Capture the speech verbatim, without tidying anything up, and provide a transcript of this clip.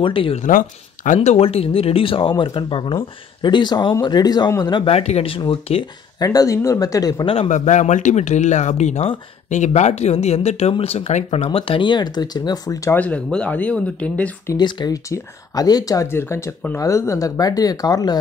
Voltage வருதுன்னா அந்த voltage வந்து ரெடியூஸ் ஆகாமல் இருக்கான்னு பார்க்கணும். ரெடியூஸ் ஆகாமல் ரெடியூஸ் ஆகாமல் வந்துன்னா battery condition okay. ரெண்டாவது இன்னொரு மெத்தட் எப்படின்னா, நம்ம பே மல்டிமீட்டர் இல்லை அப்படின்னா நீங்கள் பேட்டரி வந்து எந்த டெர்மினல்ஸும் கனெக்ட் பண்ணாமல் தனியாக எடுத்து வச்சுருங்க. ஃபுல் சார்ஜில் இருக்கும்போது அதே வந்து ten days fifteen days கழிச்சு அதே சார்ஜ் இருக்கான்னு செக் பண்ணணும். அதாவது அந்த பேட்டரியை காரில்.